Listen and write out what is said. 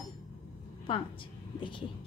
5। देखिए।